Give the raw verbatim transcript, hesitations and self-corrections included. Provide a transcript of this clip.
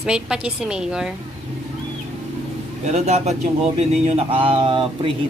May pati si Mayor. Pero dapat yung oven ninyo naka-preheat.